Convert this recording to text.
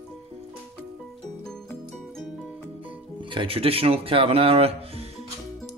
Okay, traditional carbonara.